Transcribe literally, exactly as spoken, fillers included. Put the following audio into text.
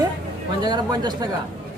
পঞ্চাশ গ্রাম পঞ্চাশ টাকা।